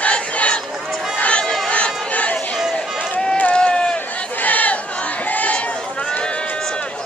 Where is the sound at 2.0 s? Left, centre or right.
Left.